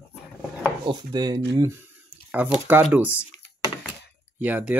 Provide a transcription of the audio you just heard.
of the avocados. Yeah, the